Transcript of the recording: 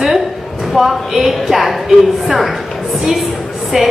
2, 3 et 4 et 5, 6, 7.